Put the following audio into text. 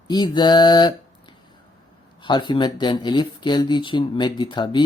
İze harfi medden elif geldiği için meddi tabi.